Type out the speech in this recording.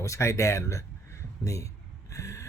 ชายแดนเลย นี่